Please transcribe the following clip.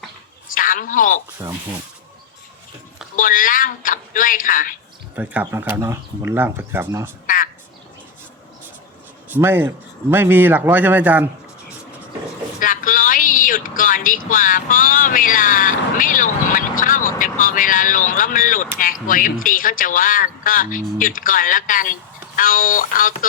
36 36 บนล่างกลับด้วยค่ะ ไปกลับนะครับเนาะบนล่างไปกลับเนาะ ค่ะ ไม่มีหลักร้อยใช่ไหมอาจารย์ หลักร้อยหยุดก่อนดีกว่า เพราะว่าเวลาไม่ลงมันเข้า แต่พอเวลาลงแล้วมันหลุดไงกลัว FC เขาจะว่าก็หยุดก่อนแล้วกัน เอาตัว